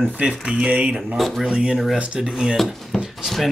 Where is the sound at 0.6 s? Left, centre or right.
Right.